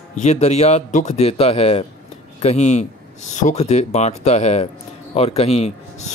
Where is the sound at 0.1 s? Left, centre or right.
Left.